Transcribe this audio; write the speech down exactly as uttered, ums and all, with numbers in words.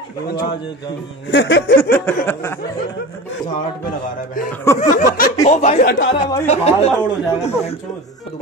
आज गम झाट पे लगा रहा है बहन। ओ भाई हटा रहा है भाई, बाल तोड़ हो जाएगा बहन चोद।